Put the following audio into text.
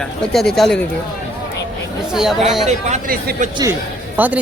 50થી 40 રૂપિયા. પછી આપણે 35થી 25. 35.